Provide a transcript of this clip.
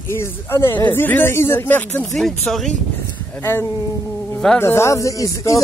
Is, ah nee, de vierde is het Merksem Zingt, sorry. En de vijfde is